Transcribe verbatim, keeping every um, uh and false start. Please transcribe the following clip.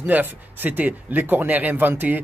C'était les corners inventés.